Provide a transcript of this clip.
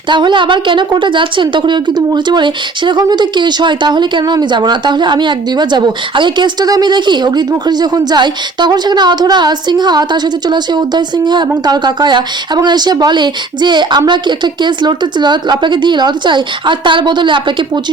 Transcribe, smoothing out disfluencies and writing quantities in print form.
তাহলে আবার কেন কোর্টে যাচ্ছেন? তখন অর্পিত মুখার্জি বলে, সেরকম যদি কেস হয় তাহলে কেন আমি যাবো না, তাহলে আমি এক দুইবার যাবো, আগে কেসটা তো আমি দেখি। অগ্নিত মুখার্জি যখন যায় তখন সেখানে অধরা সিংহা তার সাথে চলে আসে অধ্যায় সিংহা এবং তার কাকায়া, এবং এসে বলে যে আমরা কি একটা কেস লড়তে আপনাকে দিয়ে লড়তে চাই, আর তার বদলে আপনাকে 25